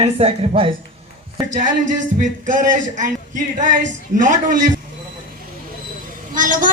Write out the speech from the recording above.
And sacrifice. Challenges with courage, and he dies not only.